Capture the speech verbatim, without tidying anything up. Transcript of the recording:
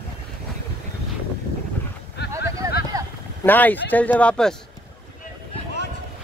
Nice, चल जा वापस।